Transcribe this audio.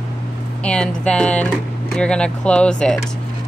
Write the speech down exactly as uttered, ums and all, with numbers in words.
And then you're gonna close it.